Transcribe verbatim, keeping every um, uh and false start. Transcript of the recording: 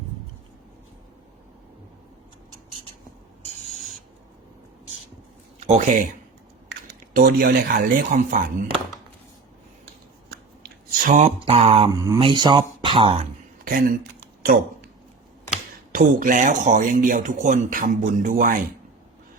โอเค ตัวเดียวเลยค่ะ เลขความฝัน ชอบตามไม่ชอบผ่าน แค่นั้นจบ ถูกแล้วขออย่างเดียวทุกคนทำบุญด้วย